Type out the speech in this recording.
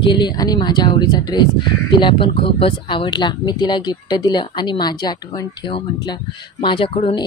गेली आणि माझ्या आवडीचा ड्रेस तिला पण खूपच आवडला. मी तिला गिफ्ट दिलं आणि माझी आठवण ठेव म्हटलं. माझ्याकडून.